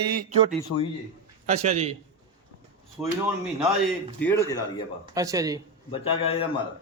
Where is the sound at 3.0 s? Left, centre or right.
Centre.